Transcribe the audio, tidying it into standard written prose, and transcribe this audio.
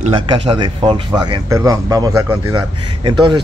La casa de Volkswagen. Perdón, vamos a continuar. Entonces,